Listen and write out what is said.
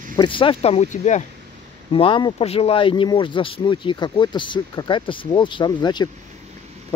Представь, там у тебя мама пожилая не может заснуть, и какая-то сволочь там, значит,